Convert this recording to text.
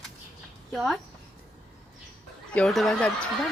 Yoğurt. Yoğurda benzer bir tipi var mı?